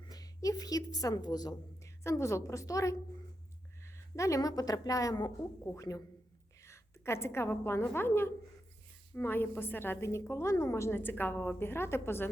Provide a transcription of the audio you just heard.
І вхід в санвузол. Санвузол просторий. Далі ми потрапляємо у кухню. Таке цікаве планування. Має посередині колону, можна цікаво обіграти.